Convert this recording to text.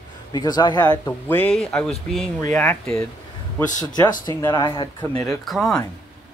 Because I had, the way I was being reacted was suggesting that I had committed a crime.